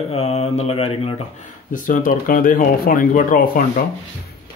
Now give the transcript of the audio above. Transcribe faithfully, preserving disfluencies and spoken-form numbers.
എന്നുള്ള കാര്യങ്ങൾ കേട്ടോ. ജസ്റ്റ് ഒന്ന് തുറക്കാൻ, അതേ ഓഫാണ്, ഇൻക്യുബേറ്റർ ഓഫാണ് കേട്ടോ.